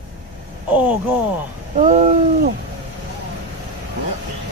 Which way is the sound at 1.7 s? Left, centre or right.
Right.